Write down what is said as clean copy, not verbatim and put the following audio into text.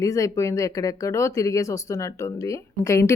అయిపోయిందో, ఎక్కడెక్కడో తిరిగేసి వస్తున్నట్టుంది. ఇంకా ఇంటి.